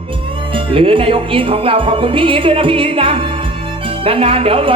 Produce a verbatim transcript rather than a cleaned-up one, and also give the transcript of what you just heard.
หรือนายกอีทของเราขอบคุณพี่อีทด้วยนะพี่อีทนะ นานๆเดี๋ยว